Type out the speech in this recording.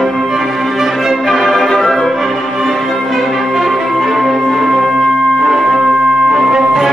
(no speech)